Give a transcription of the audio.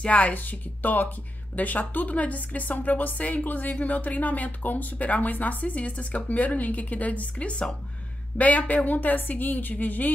Sociais, TikTok, vou deixar tudo na descrição para você, inclusive meu treinamento Como Superar Mães Narcisistas, que é o primeiro link aqui da descrição. Bem, a pergunta é a seguinte: Virgínia,